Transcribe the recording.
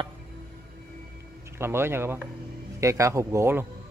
Rất là mới nha các bác, kể cả hộp gỗ luôn.